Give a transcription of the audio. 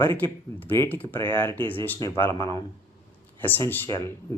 వేటికి ప్రయారిటైజేషన్ ఇవ్వాలి మనం? ఎసెన్షియల్.